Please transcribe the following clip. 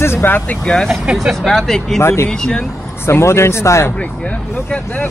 This is batik, guys. This is batik, Indonesian. It's a modern style. Fabric, yeah. Look at that.